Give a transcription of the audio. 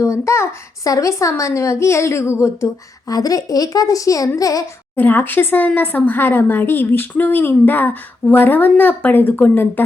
ಅಂತ ಸರ್ವೇ ಸಾಮಾನ್ಯವಾಗಿ ಎಲ್ರಿಗೂ ಗೊತ್ತು. ಆದರೆ ಏಕಾದಶಿ ಅಂದರೆ ರಾಕ್ಷಸನನ್ನು ಸಂಹಾರ ಮಾಡಿ ವಿಷ್ಣುವಿನಿಂದ ವರವನ್ನು ಪಡೆದುಕೊಂಡಂತಹ.